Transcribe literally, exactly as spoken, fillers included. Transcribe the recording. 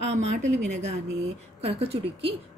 ఆ మాటలు వినగానే కరకచుడికి.